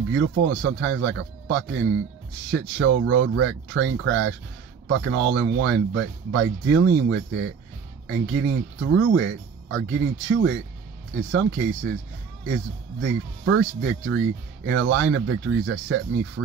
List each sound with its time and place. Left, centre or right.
0.1 s speech: right
13.0 s speech: right